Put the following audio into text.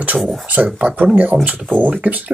at all. So by putting it onto the board, it gives it a